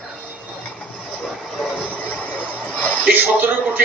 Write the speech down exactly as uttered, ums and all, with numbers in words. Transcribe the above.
এই সতেরো কোটি।